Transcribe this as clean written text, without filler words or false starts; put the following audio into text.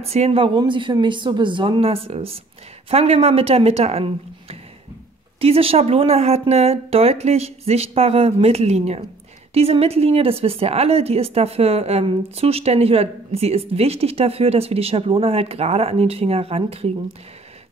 Erzählen, warum sie für mich so besonders ist. Fangen wir mal mit der Mitte an. Diese Schablone hat eine deutlich sichtbare Mittellinie. Diese Mittellinie, das wisst ihr alle, die ist dafür zuständig oder sie ist wichtig dafür, dass wir die Schablone halt gerade an den Finger rankriegen.